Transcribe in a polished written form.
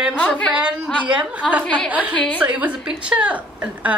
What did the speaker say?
So fan DM. So it was a picture.